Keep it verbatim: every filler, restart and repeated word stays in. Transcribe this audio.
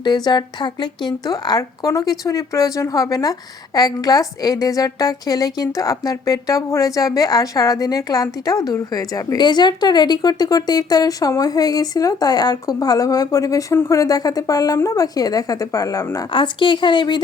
Dessert থাকলে কিন্তু আর কোনো কিছুরই প্রয়োজন হবে না। এক গ্লাস এই ডেজার্টটা খেলে কিন্তু আপনার পেটটাও ভরে যাবে আর সারাদিনের ক্লান্তিটাও দূর হয়ে যাবে। ডেজার্টটা রেডি করতে করতে ইফতারের সময় হয়ে গেছিলো, তাই আর খুব ভালোভাবে পরিবেশন করে দেখাতে পারলাম না বা খেয়ে দেখাতে পারলাম না। আজকে এখানে।